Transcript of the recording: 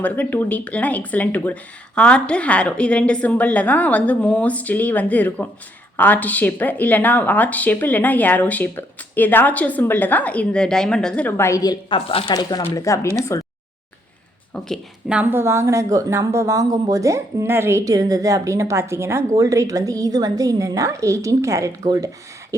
இருக்குது. Two deep இல்லைனா excellent to good. Heart, arrow, இது ரெண்டு சிம்பிளில் தான் வந்து மோஸ்ட்லி வந்து இருக்கும். ஹார்ட் ஷேப்பு இல்லைனா ஏரோ ஷேப்பு, ஏதாச்சும் சிம்பிளில் தான் இந்த டைமண்ட் வந்து ரொம்ப ஐடியல் கிடைக்கும் நம்மளுக்கு அப்படின்னு சொல்கிறோம். ஓகே, நம்ம வாங்கும்போது என்ன ரேட் இருந்தது அப்படின்னு பார்த்தீங்கன்னா, கோல்டு ரேட் வந்து இது வந்து என்னென்னா 18 கேரட் கோல்டு.